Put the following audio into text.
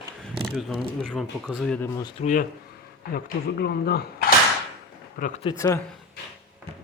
Już Wam pokazuję, demonstruję, jak to wygląda w praktyce.